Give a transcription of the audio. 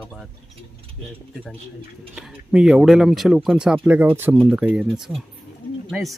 औरंगाबाद या ठिकाणचे आहेत ते. मी एवढ्या लांबच्या लोकांचा आपल्या गावात संबंध काही येण्याचा? नाही.